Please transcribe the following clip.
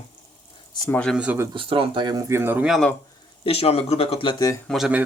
Smażymy z obydwu stron, tak jak mówiłem, na rumiano. Jeśli mamy grube kotlety, możemy